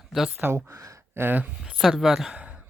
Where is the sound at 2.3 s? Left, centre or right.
Right.